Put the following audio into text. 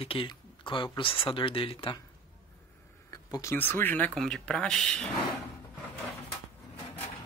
Qual é o processador dele, tá? Um pouquinho sujo, né? Como de praxe.